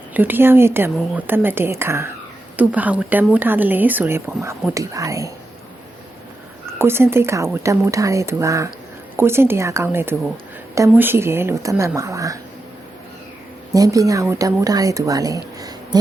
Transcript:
လူတစ်ယောက်ရဲ့တန်ဖိုးကိုသတ်မှတ်တဲ့အခါသူဘာကိုတန်ဖိုးထားသလဲဆိုတဲ့ပုံမှာမူတည်ပါတယ်။ကိုယ်ကျင့်သိက္ခာကိုတန်ဖိုးထားတဲ့သူကကိုယ်ကျင့်တရားကောင်းတဲ့သူကိုတန်ဖိုးရှိတယ်လို့သတ်မှတ်မှာပါ။ဉာဏ်ပညာကိုတန်ဖိုးထားတဲ့သူကလည်း။